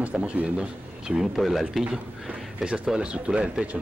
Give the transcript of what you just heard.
Estamos subiendo, subimos por el altillo. Esa es toda la estructura del techo.